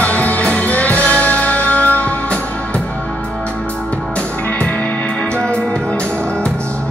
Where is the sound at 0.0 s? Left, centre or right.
Left.